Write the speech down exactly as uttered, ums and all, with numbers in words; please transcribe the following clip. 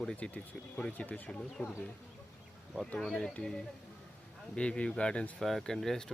পরিচিত পরিচিত ছিল পূর্বে। বর্তমানে এটি Bayview Gardens Park and restaurant.